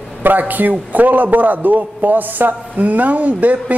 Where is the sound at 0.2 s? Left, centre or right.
Right.